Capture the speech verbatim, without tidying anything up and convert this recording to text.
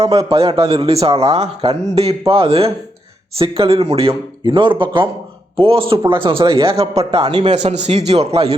பதினெட்டாம் தேதி ரிலீஸ் ஆகலாம், கண்டிப்பாக அது சிக்கலில் முடியும். இன்னொரு பக்கம் போஸ்ட் ப்ரொடக்ஷன்ஸில் ஏகப்பட்ட அனிமேஷன், சிஜி ஒர்க்லாம்.